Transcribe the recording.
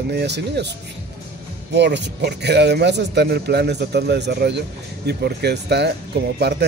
Niñas y niños. Porque además está en el Plan Estatal de Desarrollo y porque está como parte.